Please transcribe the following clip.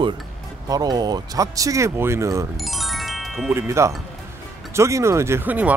바로 좌측에 보이는 건물입니다. 저기는 이제 흔히